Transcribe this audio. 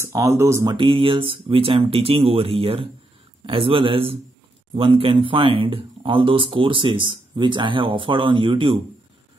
All those materials which I am teaching over here, as well as one can find all those courses which I have offered on YouTube.